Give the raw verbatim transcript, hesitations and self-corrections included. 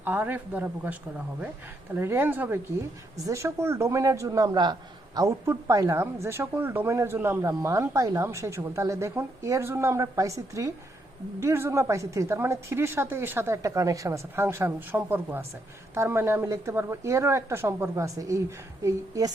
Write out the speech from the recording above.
আর F দ্বারা প্রকাশ করা হবে। তাহলে রেঞ্জ হবে কি, যে সকল ডোমেনের জন্য আমরা আউটপুট পাইলাম, যে সকল ডোমেনের জন্য আমরা মান পাইলাম সেই সকল। তাহলে দেখুন, এর জন্য আমরা পাইছি থ্রি, ডির জন্য পাইছি থ্রি, তার মানে থ্রির সাথে এর সাথে একটা কানেকশন আছে, ফাংশন সম্পর্ক আছে। তার মানে আমি লিখতে পারবো এরও একটা সম্পর্ক আছে এই এই এস।